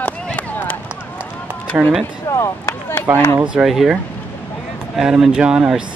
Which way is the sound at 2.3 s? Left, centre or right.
Left.